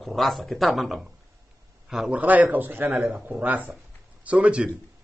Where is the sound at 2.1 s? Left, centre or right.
Centre.